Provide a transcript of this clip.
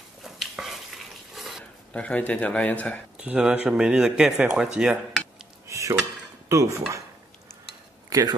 来上一点点蓝颜菜。接下来是美丽的盖饭环节，小豆腐盖上。